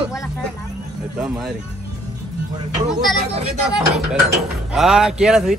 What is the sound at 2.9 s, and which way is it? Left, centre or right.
Speech, centre.